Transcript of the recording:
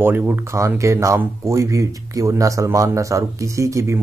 बॉलीवुड खान के नाम कोई भी, ना सलमान ना शाहरुख, किसी की भी।